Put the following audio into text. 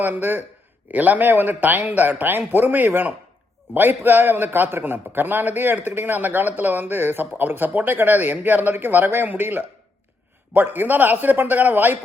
வந்து எல்லாமே வந்து டைம், பொறுமை வேணும். வாய்ப்புக்காக வந்து காத்திருக்கணும். இப்போ கருணாநிதியே எடுத்துக்கிட்டிங்கன்னா அந்த காலத்தில் வந்து அவருக்கு சப்போர்ட்டே கிடையாது. எம்ஜிஆர் இருந்த வரைக்கும் வரவே முடியல. பட் இருந்தாலும் அரசியல் பண்ணுறதுக்கான வாய்ப்பு.